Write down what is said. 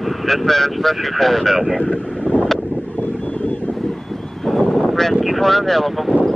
Dispatch, Rescue 4 available. Rescue 4 available.